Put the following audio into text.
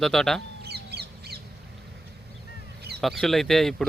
తోట పక్షులు అయితే ఇప్పుడు.